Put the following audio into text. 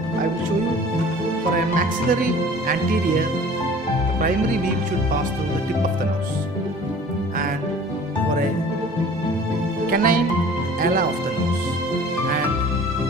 I will show you for a maxillary anterior, the primary beam should pass through the tip of the nose, and for a canine ala of the nose, and